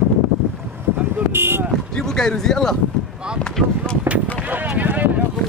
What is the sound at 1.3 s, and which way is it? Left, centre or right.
Speech, right.